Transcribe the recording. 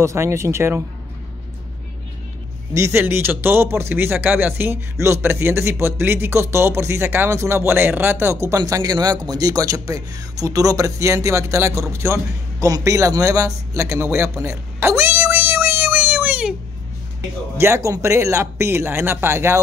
2 años, chinchero. Dice el dicho, todo por si se acabe así, los presidentes y políticos, todo por si se acaban, son una bola de ratas, ocupan sangre nueva como Jayco HP. Futuro presidente y va a quitar la corrupción con pilas nuevas, la que me voy a poner. Ya compré la pila en apagado.